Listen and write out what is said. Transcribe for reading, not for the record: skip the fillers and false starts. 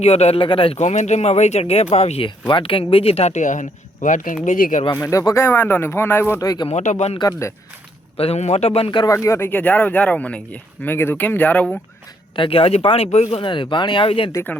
ગયો તો એટલે કદાચ કોમેન્ટ્રીમાં વચ્ચે ગેપ આવીએ, વાત કંઈક બીજી થતી હશે ને વાત કંઈક બીજી કરવા માંડ્યો. પણ કંઈ વાંધો નહીં, ફોન આવ્યો તો એ કે મોટર બંધ કરી દે. પછી હું મોટર બંધ કરવા ગયો તો કે જારવ જારવ મને કે. મેં કીધું કેમ જારવવું? તો કે હજી પાણી પૂગ્યું નથી, પાણી આવી જાય ને તીકણ.